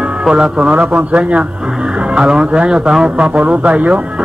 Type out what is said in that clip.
Con la Sonora Ponceña, a los 11 años estábamos Papo Lucca y yo.